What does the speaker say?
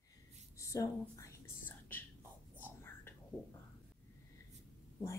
So I'm such a Walmart whore. Like,